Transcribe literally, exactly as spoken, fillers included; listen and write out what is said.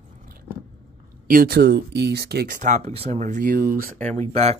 YouTube, Eve's Kicks, Topics and Reviews, and we back.